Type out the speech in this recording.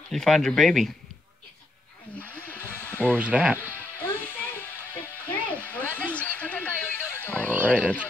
You found your baby. What was that? Alright, that's